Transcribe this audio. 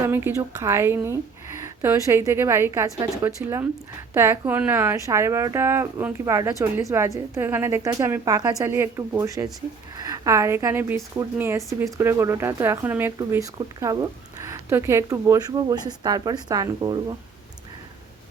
আমি কিছু খাইনি, তো সেই থেকে বাড়ির কাজ ফাজ করছিলাম। তো এখন 12:30 কি 12:40 বাজে। তো এখানে দেখতে পাচ্ছি আমি পাখা চালিয়ে একটু বসেছি, আর এখানে বিস্কুট নিয়ে এসেছি, বিস্কুটের কৌটোটা। তো এখন আমি একটু বিস্কুট খাবো, তো খেয়ে একটু বসবো, বসে তারপর স্নান করব।